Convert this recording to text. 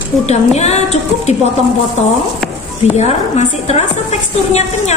Udangnya cukup dipotong-potong biar masih terasa teksturnya kenyal.